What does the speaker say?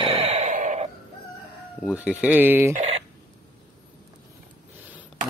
Wehehe.